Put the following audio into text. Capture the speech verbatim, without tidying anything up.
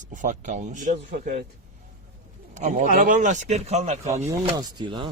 Ufak kalmış. Biraz ufak, evet. Ama o da Arabanın lastikleri kalın arkadaşlar. Kamyon lastiği lan.